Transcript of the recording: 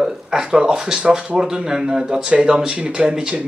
echt wel afgestraft worden en dat zij dan misschien een klein beetje